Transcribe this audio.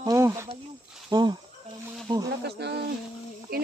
Oh. Oh. Lakas ng.